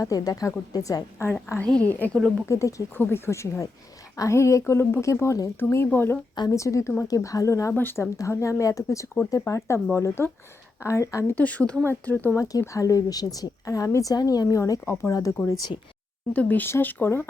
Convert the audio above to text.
সাথে দেখা করতে চায়। আর আহিরি একলব্যকে দেখে খুবই খুশি হয়। আহিরি একলব্যকে বলে, তুমিই বলো, আমি যদি তোমাকে ভালো না বাসতাম তাহলে আমি এত কিছু করতে পারতাম বলো তো? আর আমি তো শুধুমাত্র তোমাকে ভালোই বেসেছি, আর আমি জানি আমি অনেক অপরাধও করেছি, কিন্তু বিশ্বাস করো।